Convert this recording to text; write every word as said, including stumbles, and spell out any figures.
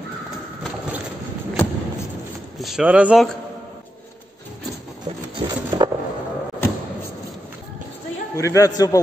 Еще разок. У ребят все получилось.